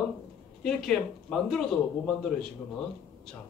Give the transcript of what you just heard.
이렇게 만들어도 못 만들어요, 지금은. 자,